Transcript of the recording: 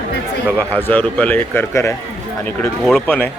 बघा, 1000 रुपयाला एक करकर आहे आणि इकडे घोळ पण आहे.